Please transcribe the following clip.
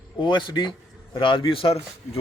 OSD Rajveer sir.